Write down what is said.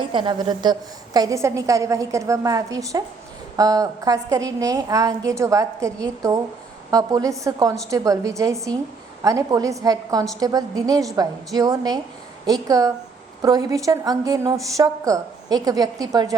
તેના વિરુદ્ધ કાયદેસરની કાર્યવાહી કરવામાં આવી છે. ખાસ કરીને આ અંગે જો વાત કરીએ તો પોલીસ કોન્સ્ટેબલ વિજયસિંહ અને police head constable Dineshbhai, જેઓને એક પ્રોહિબિશન અંગેનો શક એક વ્યક્તિ પર.